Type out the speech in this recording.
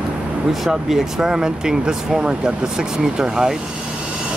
We shall be experimenting this formwork at the 6-meter height.